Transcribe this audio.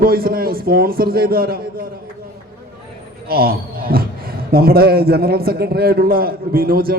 ബോയ്സിനെ sponsor ചെയ്താരാ? നമ്മുടെ general secretary ആയിട്ടുള്ള വിനോദ്.